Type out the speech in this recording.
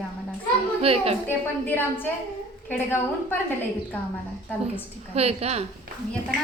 आम्हाला असं. होय का? ते पण दीर आमचे खेडेगावहून परंड्याला येतात का आम्हाला तालुक्याच्या ठिकाणी. होय का? मी येताना.